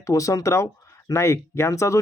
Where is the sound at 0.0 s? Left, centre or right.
Left.